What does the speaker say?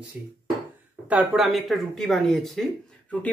তারপর আমি একটা রুটি বানিয়েছি। রুটি।